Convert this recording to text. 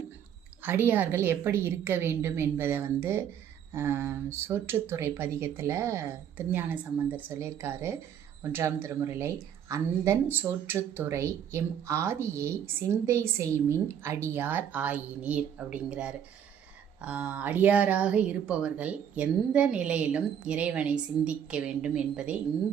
அடியார்கள் எப்படி இருக்க வேண்டும் என்பதை சோற்றுத்துறை பதிகத்தில் திருஞான சம்பந்தர் சொல்லியிருக்காரு. ஒன்றாம் திருமுறையில் அந்தன் சோற்றுத்துறை எம் ஆதியை சிந்தை செய்மின் அடியார் ஆயினீர் அப்படிங்கிறார். அடியாராக இருப்பவர்கள் எந்த நிலையிலும் இறைவனை சிந்திக்க வேண்டும் என்பதை இந்த